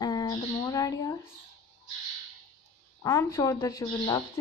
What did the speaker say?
and more ideas. I'm sure that you will love